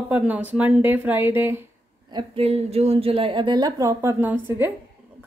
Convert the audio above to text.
Proper nouns Monday, Friday, April, June, July ಅದೆಲ್ಲ proper ನೌನ್ಸಿಗೆ.